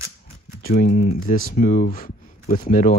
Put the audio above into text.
Doing this move with middle